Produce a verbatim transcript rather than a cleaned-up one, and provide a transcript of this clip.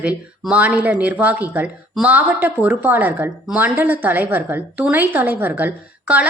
மாநில நிர்வாகிகள், மாவட்ட பொறுப்பாளர்கள், மண்டல தலைவர்கள், துணைத் தலைவர்கள், கள.